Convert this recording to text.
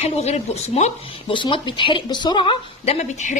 حلو غير البقسماط. البقسماط بيتحرق بسرعة، ده ما بيتحرق.